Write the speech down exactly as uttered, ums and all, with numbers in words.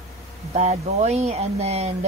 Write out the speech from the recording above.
Bad boy. And then